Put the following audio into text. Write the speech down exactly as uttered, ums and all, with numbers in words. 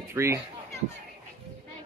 Three.